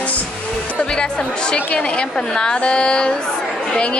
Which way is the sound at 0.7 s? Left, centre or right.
Centre.